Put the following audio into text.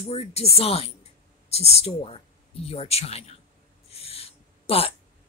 Were designed to store your china. But